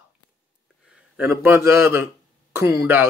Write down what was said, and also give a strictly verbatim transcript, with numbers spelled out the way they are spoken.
And a bunch of other cooned out.